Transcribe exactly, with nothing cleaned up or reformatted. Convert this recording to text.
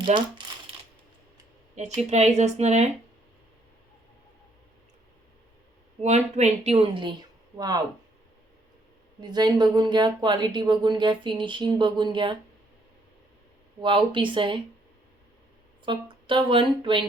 याची प्राईज असणार आहे one twenty only. Wow, design बघून घ्या, क्वालिटी बघून घ्या, फिनिशिंग बघून घ्या. वाव पीस आहे, फक्त वन ट्वेंटी.